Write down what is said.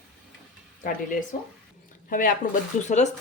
કાઢી લેશું. હવે આપણું બધું સરસ.